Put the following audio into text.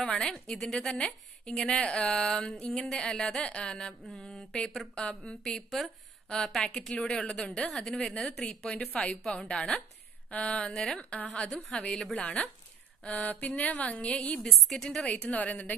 കുറവാണ്. ഇതിന്റെ തന്നെ ഇങ്ങനെ അല്ലാതെ പേപ്പർ പാക്കറ്റിലൂടെ ഉള്ളതുണ്ട്. അതിന് വരുന്നത് 3.5 പൗണ്ടാണ്. അന്നേരം അതും അവൈലബിൾ ആണ്. പിന്നെ വാങ്ങിയ ഈ ബിസ്ക്കറ്റിന്റെ റേറ്റ് എന്ന് പറയുന്നുണ്ടെങ്കിൽ